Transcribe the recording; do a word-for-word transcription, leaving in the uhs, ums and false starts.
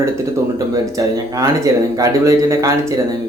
എടുത്തിട്ട് തൊണ്ണൂറ്റൊമ്പത് അടിച്ചാൽ മതി. ഞാൻ കാണിച്ചു തരാം നിങ്ങൾക്ക്, അടിപൊളിയായിട്ട് തന്നെ കാണിച്ചു തരാം നിങ്ങൾക്ക്.